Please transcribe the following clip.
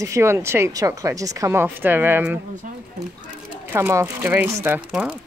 If you want cheap chocolate, just come after Easter. What?